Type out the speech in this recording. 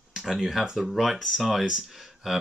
and you have the right size